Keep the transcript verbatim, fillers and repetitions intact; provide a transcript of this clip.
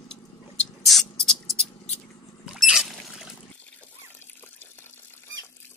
(no speech)